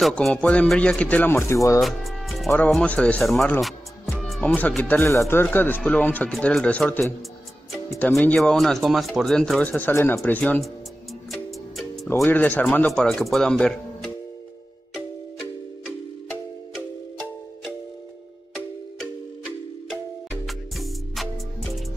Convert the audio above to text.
Como pueden ver, ya quité el amortiguador. Ahora vamos a desarmarlo. Vamos a quitarle la tuerca, después le vamos a quitar el resorte. Y también lleva unas gomas por dentro, esas salen a presión. Lo voy a ir desarmando para que puedan ver.